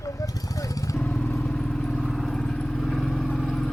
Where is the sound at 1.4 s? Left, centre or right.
Centre.